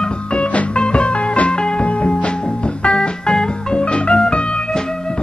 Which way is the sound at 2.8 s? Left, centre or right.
Centre.